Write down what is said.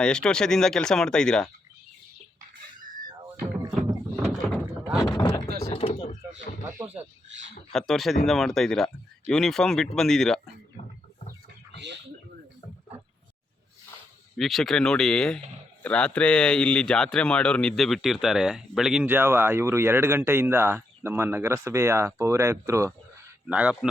ಎಷ್ಟು ವರ್ಷದಿಂದ ಕೆಲಸ ಮಾಡ್ತಾ ಇದ್ದೀರಾ? 10 ವರ್ಷದಿಂದ ಮಾಡ್ತಾ ಇದ್ದೀರಾ. ಯೂನಿಫಾರ್ಮ್ ಬಿಟ್ಟು ಬಂದಿದ್ದೀರಾ. ವೀಕ್ಷಕರೇ ನೋಡಿ, ರಾತ್ರಿ ಇಲ್ಲಿ ಜಾತ್ರೆ ಮಾಡೋರು ನಿದ್ದೆ ಬಿಟ್ಟಿರ್ತಾರೆ. ಬೆಳಗಿನ ಜಾವ ಇವರು 2 ಗಂಟೆಯಿಂದ ನಮ್ಮ ನಗರಸಭೆಯ ಪೌರಾಯುಕ್ತರು ನಾಗಪ್ಪನ.